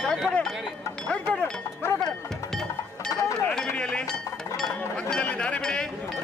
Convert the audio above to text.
ದಾರಿ ಬಿಡಿ, ಅಲ್ಲಿ ಮಧ್ಯದಲ್ಲಿ ದಾರಿ ಬಿಡಿ.